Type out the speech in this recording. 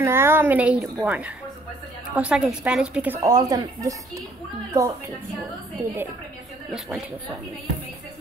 Now I'm gonna eat one. I was talking Spanish because all of them just go to the floor. They did. Just went to the floor.